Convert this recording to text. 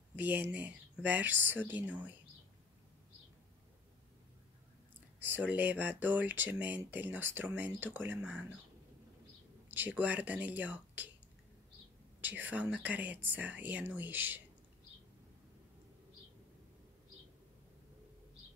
Viene verso di noi. Solleva dolcemente il nostro mento con la mano, ci guarda negli occhi, ci fa una carezza e annuisce.